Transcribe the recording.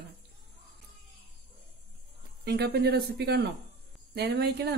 നിങ്ങൾക്കപ്പം എന്റെ റെസിപ്പി കാണണോ? നേരം വൈകിക്കണ.